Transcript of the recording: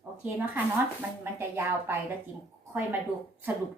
โอเคเนาะค่ะเนาะมันจะยาวไปแล้วจิมค่อยมาดูสรุป